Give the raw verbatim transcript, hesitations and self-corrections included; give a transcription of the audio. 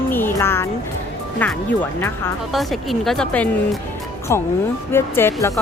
มีร้าน หนานหยวนนะคะเคาน์เตอร์เช็คอินก็จะเป็นของเวียดเจ็ตแล้วก็